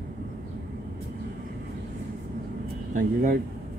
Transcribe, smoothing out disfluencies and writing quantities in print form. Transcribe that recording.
Thank you guard.